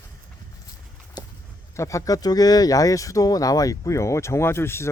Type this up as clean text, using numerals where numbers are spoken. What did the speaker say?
자, 바깥쪽에 야외 수도 나와 있고요. 정화조 시설.